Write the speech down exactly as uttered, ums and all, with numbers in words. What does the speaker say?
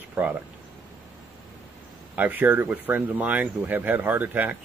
Product. I've shared it with friends of mine who have had heart attacks.